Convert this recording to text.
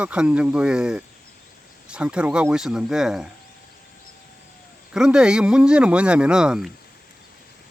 한 정도의 상태로 가고 있었는데, 그런데 이게 문제는 뭐냐면은